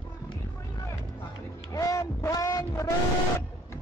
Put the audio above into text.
En poäng röd!